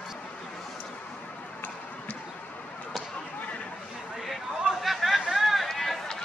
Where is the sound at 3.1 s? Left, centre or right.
Left.